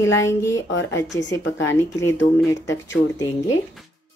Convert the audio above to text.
हिलाएंगे और अच्छे से पकाने के लिए 2 मिनट तक छोड़ देंगे।